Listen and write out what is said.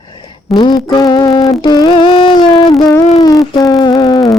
নিকটে অদ্বৈত।